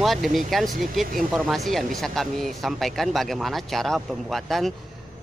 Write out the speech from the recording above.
Demikian sedikit informasi yang bisa kami sampaikan bagaimana cara pembuatan.